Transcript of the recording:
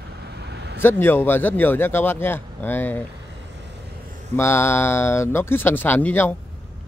Rất nhiều và rất nhiều nhé các bác nhé. Đấy. Mà nó cứ sàn sàn như nhau.